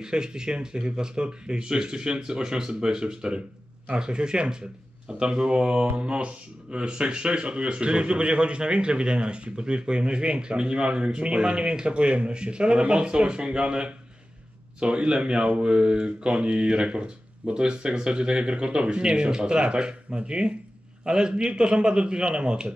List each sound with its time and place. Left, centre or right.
0.0 s speech: centre